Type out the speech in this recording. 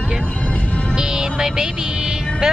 And my baby.